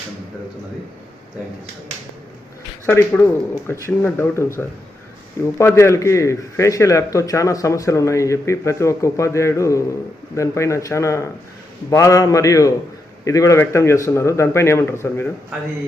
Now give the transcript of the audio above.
జరుగుతున్నది. Thank you sir. Sir, ఇప్పుడు ఒక చిన్న డౌట్ ఉంది సార్. ఈ ఉపాధ్యాయులకి ఫేషియల్ యాప్తో చాలా సమస్యలు ఉన్నాయని చెప్పి ప్రతి ఒక్క ఉపాధ్యాయుడు దానిపైన చాలా బాధ మరియు ఇది కూడా వ్యక్తం చేస్తున్నారు. దానిపైన ఏమంటారు సార్ మీరు? అది.